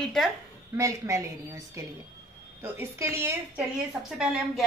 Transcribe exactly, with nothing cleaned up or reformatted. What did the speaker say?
Litre milk मैं ले रही हूँ इसके लिए। तो इसके लिए चलिए सबसे पहले हम गैस।